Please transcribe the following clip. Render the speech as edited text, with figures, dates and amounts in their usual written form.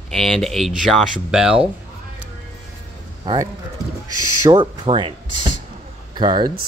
And a Josh Bell. All right. Short print cards.